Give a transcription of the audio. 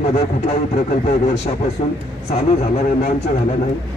मध्ये कुठलाही प्रकल्प एक वर्षापासून चालू झाला नाही, लॉन्च झाला नाही.